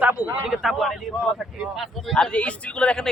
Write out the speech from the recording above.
তাবু, ওদিকে তাবু আর এদিকে খোলা থাকে। আর যে স্টিল গুলো দেখেন।